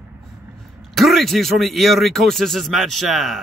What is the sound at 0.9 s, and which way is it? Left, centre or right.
Speech, centre.